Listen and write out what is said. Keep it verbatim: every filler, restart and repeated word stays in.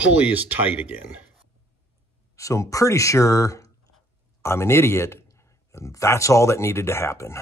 Pulley is tight again. So I'm pretty sure I'm an idiot, and that's all that needed to happen.